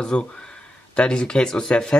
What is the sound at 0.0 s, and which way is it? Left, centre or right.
Speech, centre.